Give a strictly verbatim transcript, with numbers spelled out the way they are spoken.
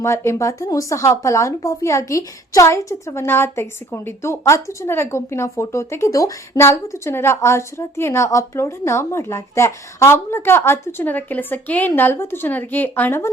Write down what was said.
ಕುಮಾರ್ ಎಂಬಾತನು ಸಹ ಫಲಾನುಭವಿಯಾಗಿ ಛಾಯಾಚಿತ್ರವನ್ನ ತೆಗೆಸಿಕೊಂಡಿದ್ದು, ಹತ್ತು ಜನರ ಗುಂಪಿನ ಫೋಟೋ ತೆಗೆದು ನಲವತ್ತು ಜನರ ಹಾಜರಾತಿಯನ್ನ ಅಪ್ಲೋಡ್ ಅನ್ನ ಮಾಡಲಾಗಿದೆ. ಆ ಮೂಲಕ ಹತ್ತು ಜನರ ಕೆಲಸಕ್ಕೆ ನಲವತ್ತು ಜನರಿಗೆ ಹಣವನ್ನು.